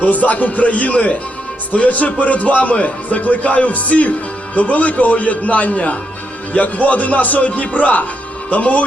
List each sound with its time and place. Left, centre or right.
0.0 s a man's voice: left